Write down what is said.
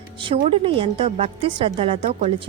శివుడిని ఎంతో భక్తి శ్రద్ధలతో కొలిచి.